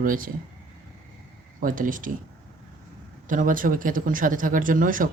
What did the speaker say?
রয়েছে 45টি। ধন্যবাদ সবাইকে এতক্ষণ সাথে থাকার জন্য।